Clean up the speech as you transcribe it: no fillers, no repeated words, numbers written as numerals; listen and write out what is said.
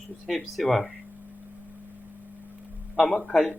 Hepsi var. Ama kalite.